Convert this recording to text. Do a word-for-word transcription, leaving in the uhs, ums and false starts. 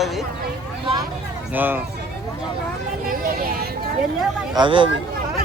అవి ఆ. అవే అవి.